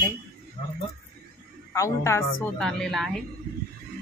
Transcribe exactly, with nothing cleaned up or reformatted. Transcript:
पाऊण तास होत आलेला आहे.